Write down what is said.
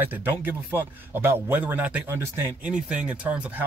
That don't give a fuck about whether or not they understand anything in terms of how